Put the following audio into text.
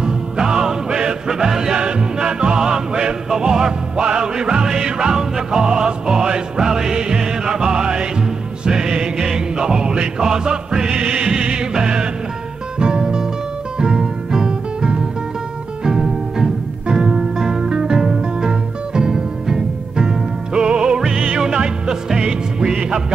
Down with rebellion and on with the war, while we rally round the cause, boys, rally in our might, singing the holy cause of free men. To reunite the states, we have